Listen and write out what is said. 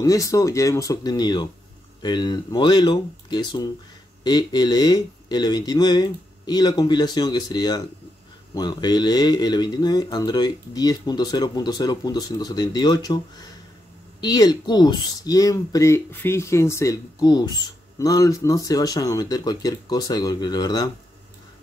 Con esto ya hemos obtenido el modelo, que es un ELE L29, y la compilación, que sería, bueno, ELE L29 Android 10.0.0.178 y el QUS. Siempre fíjense el QUS, no se vayan a meter cualquier cosa, porque la verdad.